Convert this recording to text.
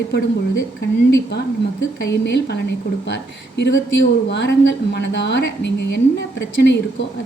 வழிபடும் பொழுது கண்டிப்பாக நமக்கு கைமேல் பலனை கொடுப்பார். 21 வாரங்கள் மனதார நீங்கள் என்ன பிரச்சனை இருக்கோ.